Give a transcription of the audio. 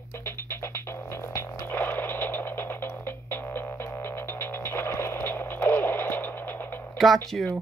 Got you.